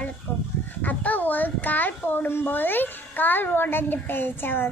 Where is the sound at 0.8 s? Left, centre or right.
Left.